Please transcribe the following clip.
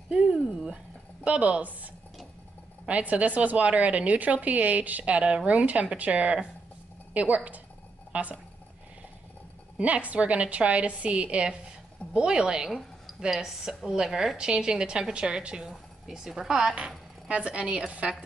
Ooh, bubbles. Right, so this was water at a neutral pH, at a room temperature. It worked. Awesome. Next, we're going to try to see if boiling this liver, changing the temperature to be super hot, has any effect.